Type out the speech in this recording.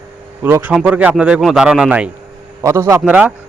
রোগ সম্পর্কে আপনাদের কোনো ধারণা নাই, অথচ আপনারা